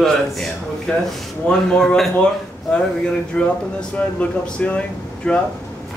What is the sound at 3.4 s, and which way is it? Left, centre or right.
Speech, centre.